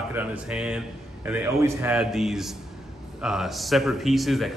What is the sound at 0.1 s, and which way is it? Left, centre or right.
A man's voice, centre.